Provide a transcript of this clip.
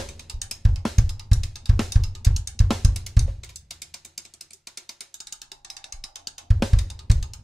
(no speech)